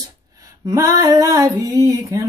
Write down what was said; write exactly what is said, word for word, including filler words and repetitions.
My life he can.